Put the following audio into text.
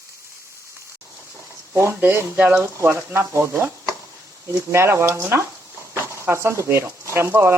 பூண்டு இந்த அளவுக்கு வதக்குனா போதும். இதுக்கு மேலே வதங்கினா கசந்து போயிடும். ரொம்ப.